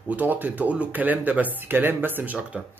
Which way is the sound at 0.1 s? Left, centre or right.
Right.